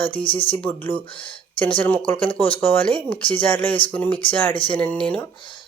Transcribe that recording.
తీసేసి బొడ్లు చిన్న చిన్న ముక్కల కింద కోసుకోవాలి. మిక్సీ జార్లో వేసుకుని మిక్సీ ఆడేసానండి నేను.